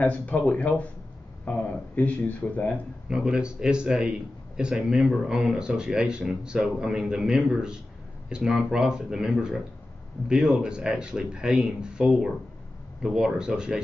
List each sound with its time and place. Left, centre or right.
0.0 s speech: centre
3.1 s speech: centre